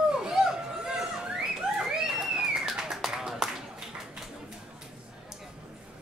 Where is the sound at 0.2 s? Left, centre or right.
Right.